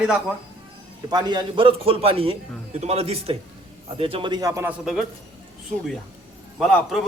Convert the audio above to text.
दाखवा. हे पाणी आणि बरंच खोल पाणी आहे, हे तुम्हाला दिसतंय. आता याच्यामध्ये हे आपण असं दगड सोडूया. मला प्रभू.